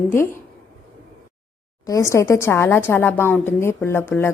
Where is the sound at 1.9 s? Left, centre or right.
Centre.